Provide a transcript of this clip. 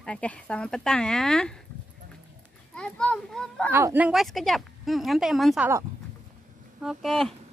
Okey, selamat petang ya. Oh, nang guys sekejap. Ngantai yang masak lo. Okey.